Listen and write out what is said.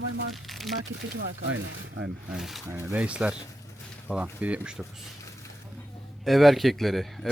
Normal marketteki marka. Aynen. Lay's'ler falan 1.79. Ev erkekleri.